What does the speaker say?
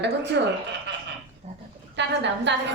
করছো? টাটা দাও দাদাকে।